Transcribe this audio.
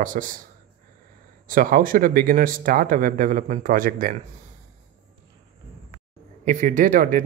Process. So how should a beginner start a web development project then? If you did or did